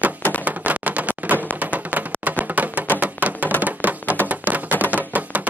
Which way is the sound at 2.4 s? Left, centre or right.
Right.